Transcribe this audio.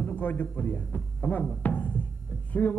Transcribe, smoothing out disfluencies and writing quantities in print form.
Bunu koyduk buraya. Tamam mı? Suyumuz.